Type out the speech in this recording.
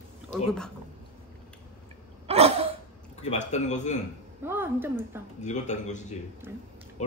얼굴 봐. 그게 맛있다는 것은 와, 진짜 맛있다. 늙었다는 것이지. 응?